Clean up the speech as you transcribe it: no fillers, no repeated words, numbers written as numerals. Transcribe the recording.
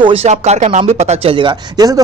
इससे आप कार का नाम भी पता चल जाएगा। जैसे।